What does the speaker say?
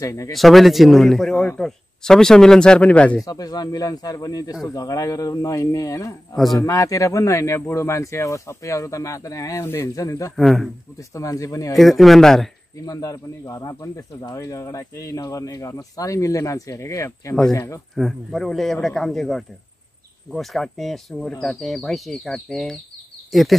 सबैले चिन्नुहुने, सबैसँग मिलनसार पनि बाजे, सबैसँग मिलनसार पनि, त्यस्तो झगडा गरेर पनि नहिँड्ने होइन, मातेर पनि नहिँड्ने। बुढो मान्छे अब सबै अरू त मातेर हुँदै हिँड्छ नि त, त्यस्तो मान्छे पनि होइन, इमान्दार, इमान्दार पनि, घरमा पनि त्यस्तो झगडा केही नगर्ने, घरमा साह्रै मिल्ने मान्छेहरू क्या फ्यामिली त्यहाँको। बरु उसले एउटा काम चाहिँ गर्थ्यो, गोस काट्ने, सुँगुर काट्ने, भैँसी काट्ने। ए।